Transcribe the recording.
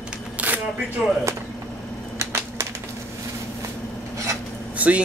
Yeah, I beat your ass. So you